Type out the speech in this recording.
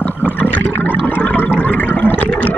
(no speech)